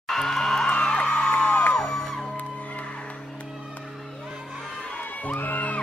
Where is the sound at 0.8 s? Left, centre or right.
Left.